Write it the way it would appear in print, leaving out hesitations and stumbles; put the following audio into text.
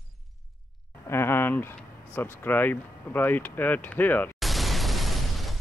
And subscribe right at here.